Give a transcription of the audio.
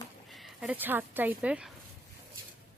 একটা ছাদ টাইপের।